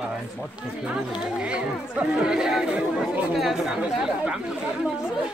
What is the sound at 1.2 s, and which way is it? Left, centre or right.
Speech, centre.